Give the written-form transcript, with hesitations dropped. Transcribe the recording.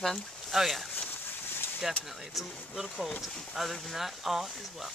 Oh yeah, definitely. It's a little cold. Other than that, all is well.